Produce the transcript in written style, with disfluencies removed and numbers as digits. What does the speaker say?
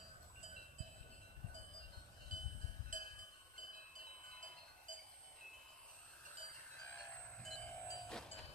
(no speech)